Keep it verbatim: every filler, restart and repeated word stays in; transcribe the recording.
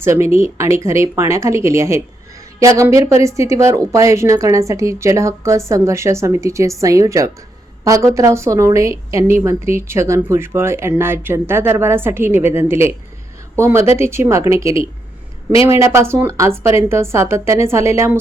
जमिनी आणि घरे पाण्याखाली गेली आहेत. या गंभीर परिस्थितीवर उपाययोजना करण्यासाठी जलहक्क संघर्ष समितीचे संयोजक भागवतराव सोनवणे यांनी मंत्री छगन भुजबळ यांना जनता दरबारासाठी निवेदन दिले व मदतीची मागणी केली. मे महिन्यापासून आजपर्यंत सातत्याने झालेल्या.